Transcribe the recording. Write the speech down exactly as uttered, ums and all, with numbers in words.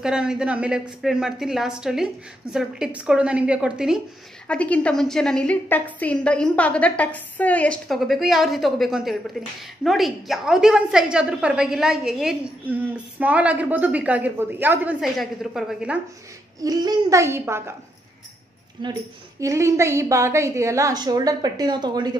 ನಾನು ಇದನ್ನು ಆಮೇಲೆ ಎಕ್ಸ್ಪ್ಲೇನ್ ಮಾಡ್ತೀನಿ. ಲಾಸ್ಟಲ್ಲಿ ಒಂದು ಸ್ವಲ್ಪ ಟಿಪ್ಸ್ಗಳು ನಾನು ನಿಮಗೆ ಕೊಡ್ತೀನಿ. ಅದಕ್ಕಿಂತ ಮುಂಚೆ ನಾನಿಲ್ಲಿ ಟಕ್ಸಿಂದ ಹಿಂಭಾಗದ ಟಕ್ಸ್ ಎಷ್ಟು ತೊಗೋಬೇಕು, ಯಾವ ರೀತಿ ತೊಗೋಬೇಕು ಅಂತ ಹೇಳ್ಬಿಡ್ತೀನಿ. ನೋಡಿ, ಯಾವುದೇ ಒಂದು ಸೈಜ್ ಆದರೂ ಪರವಾಗಿಲ್ಲ, ಏನು ಸ್ಮಾಲ್ ಆಗಿರ್ಬೋದು ಬಿಗ್ ಆಗಿರ್ಬೋದು, ಯಾವುದೇ ಒಂದು ಸೈಜ್ ಆಗಿದ್ರೂ ಪರವಾಗಿಲ್ಲ. ಇಲ್ಲಿಂದ ಈ ಭಾಗ ನೋಡಿ, ಇಲ್ಲಿಂದ ಈ ಭಾಗ ಇದೆಯಲ್ಲ, ಶೋಲ್ಡರ್ ಪಟ್ಟಿ ನಾವು ತೊಗೊಂಡಿದ್ದೀವಿ.